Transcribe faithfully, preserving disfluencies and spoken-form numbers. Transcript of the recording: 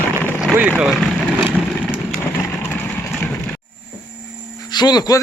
Поїхали. Що, куди?